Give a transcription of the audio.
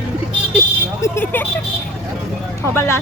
Hoba.